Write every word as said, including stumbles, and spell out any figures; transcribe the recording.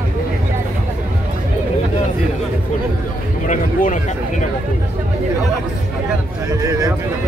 Unataka kuona nenda kwa kule.